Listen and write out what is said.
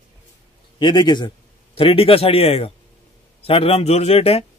ये देखिए sir, 3D का साड़ी आएगा, 60 ग्राम जॉर्जेट है।